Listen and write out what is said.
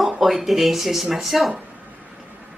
を置いて練習しましょう。